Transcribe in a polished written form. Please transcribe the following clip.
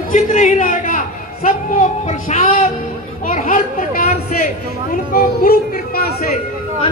वंचित नहीं रहेगा। सबको प्रसाद और हर प्रकार से उनको गुरु कृपा से।